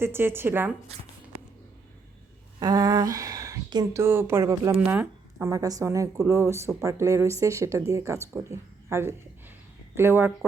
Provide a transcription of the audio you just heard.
চেয়েছিলাম, কিন্তু পরে ভাবলাম না, আমার কাছে অনেকগুলো সুপার ক্লে রয়েছে, সেটা দিয়ে কাজ করি। আর ক্লে ওয়ার্ক।